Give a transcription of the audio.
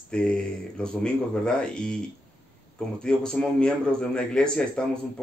Los domingos, ¿verdad? Y como te digo, pues somos miembros de una iglesia, estamos un